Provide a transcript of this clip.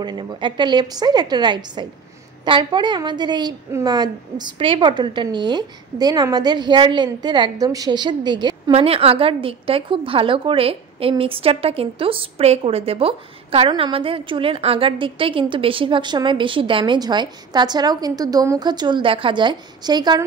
করে নেব, একটা লেফট সাইড একটা রাইট সাইড। তারপরে আমাদের এই স্প্রে বটলটা নিয়ে দেন আমাদের হেয়ার লেন্থের একদম শেষের দিকে, মানে আগার দিকটায় খুব ভালো করে এই মিক্সচারটা কিন্তু স্প্রে করে দেব। কারণ আমাদের চুলের আগার দিকটাই কিন্তু বেশিরভাগ সময় বেশি ড্যামেজ হয়, তাছাড়াও কিন্তু দোমুখা চুল দেখা যায়, সেই কারণে।